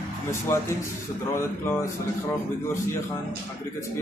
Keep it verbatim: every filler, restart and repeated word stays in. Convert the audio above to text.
Vir my swattings, sodra dit klaar is, sal ek graag 'n bietjie oor see gaan, gaan cricket speel.